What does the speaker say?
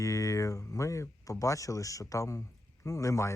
І ми побачили, що там, ну, немає.